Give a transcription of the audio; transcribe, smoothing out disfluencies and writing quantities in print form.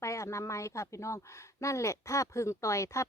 ไปอนามัยค่ะพี่น้อง นั่นแหละถ้าผึ้งต่อยถ้า